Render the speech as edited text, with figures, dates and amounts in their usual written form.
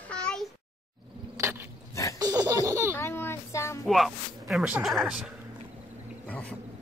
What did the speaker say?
Hi. I want some. Wow. Emerson tries.